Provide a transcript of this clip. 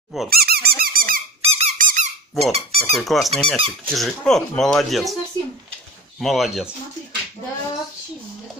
Вот. Вот, какой классный мячик. Держи. Вот, молодец. Молодец. Да вообще.